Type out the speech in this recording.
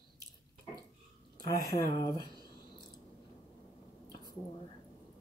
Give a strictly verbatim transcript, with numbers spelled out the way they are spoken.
I have four.